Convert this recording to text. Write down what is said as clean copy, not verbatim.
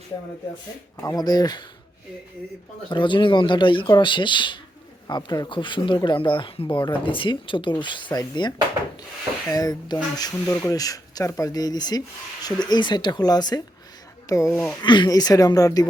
ক্যামেরাতে আছে। আমাদের রজনীগন্ধাটা করা শেষ। আপনার খুব সুন্দর করে আমরা বর্ডার দিছি চতুর সাইড দিয়ে, একদম সুন্দর করে চারপাশ দিয়ে দিছি। শুধু এই সাইডটা খোলা আছে, তো এই সাইডে আমরা আর দিব।